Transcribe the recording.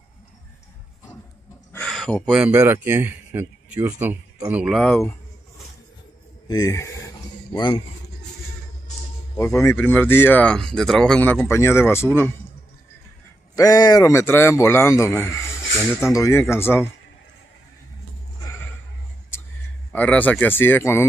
Como pueden ver aquí en Houston, está nublado. Y bueno, hoy fue mi primer día de trabajo en una compañía de basura. Pero me traen volando, man. Ya estando bien cansado. Hay raza que así es cuando uno